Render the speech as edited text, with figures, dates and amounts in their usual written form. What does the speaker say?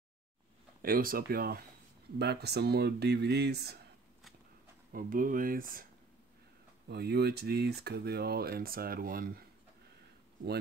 Hey, what's up, y'all? Back with some more DVDs or Blu-rays or UHDs, because they're all inside one.